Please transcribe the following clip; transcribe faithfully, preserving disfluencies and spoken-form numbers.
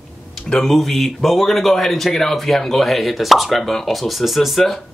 The movie. But we're gonna go ahead and check it out. If you haven't, go ahead and hit the subscribe button. Also, sis, sis,